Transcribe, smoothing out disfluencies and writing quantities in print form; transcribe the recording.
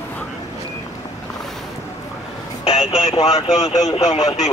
And 7400 777 West.